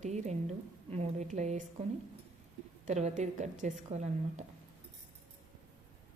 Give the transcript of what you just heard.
1, 2, 3 ఇట్లా వేసుకొని తర్వాత ఇది కట్ చేసుకోవాలన్నమాట.